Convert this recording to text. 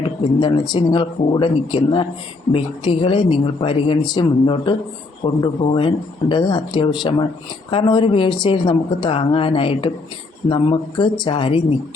പിന്തുണച്ച് നിങ്ങൾ കൂടെ നിൽക്കുന്ന വ്യക്തികളെ നിങ്ങൾ പരിഗണിച്ച് മുന്നോട്ട് കൊണ്ടുപോകേണ്ടത് അത്യാവശ്യമാണ്. കാരണം ഒരു വീഴ്ചയിൽ നമുക്ക് താങ്ങാനായിട്ട് നമുക്ക് ചാരി.